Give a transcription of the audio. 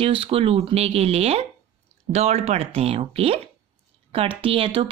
उसको लूटने के लिए दौड़ पड़ते हैं। ओके, कटती है तो।